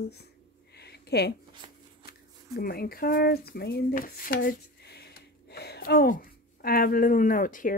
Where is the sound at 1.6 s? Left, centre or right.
Right.